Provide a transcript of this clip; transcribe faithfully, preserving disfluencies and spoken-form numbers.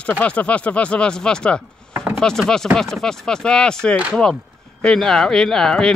Faster, faster, faster, faster, faster, faster. Faster, faster, faster, faster, faster. That's it. Come on. In, out, in, out, in.